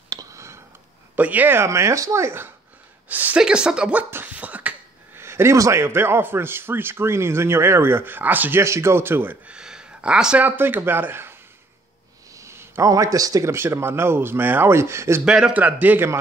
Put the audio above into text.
But yeah, man, it's like sticking something. What the fuck? And he was like, if they're offering free screenings in your area, I suggest you go to it. I say I think about it. I don't like this sticking up shit in my nose, man. It's bad enough that I dig in my